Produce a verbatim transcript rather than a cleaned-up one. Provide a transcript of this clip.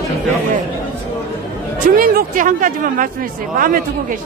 준비하고 있습니다. 주민복지 한 가지만 말씀해 주세요. 마음에 두고 계신.